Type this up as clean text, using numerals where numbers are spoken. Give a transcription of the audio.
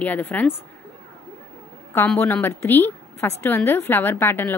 முடியாது friends. Combo number 3 first வந்து flower பேட்டர்னில்.